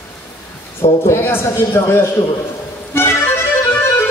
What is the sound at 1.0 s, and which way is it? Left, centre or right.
Speech, left.